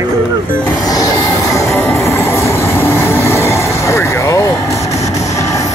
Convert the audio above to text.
There we go.